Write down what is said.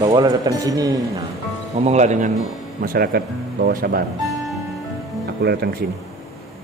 Bawalah datang sini. Nah, ngomonglah dengan masyarakat bahwa sabar. Akulah datang sini.